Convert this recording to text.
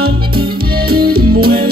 Buen.